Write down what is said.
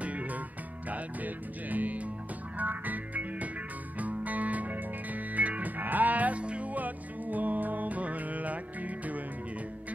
To her tight-fitting jeans. I asked her, what's a woman like you doing here?